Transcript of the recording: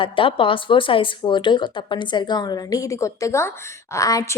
Passport size photo తప్పనిసరిగా ఉండాలండి. ఇది కొత్తగా యాడ్.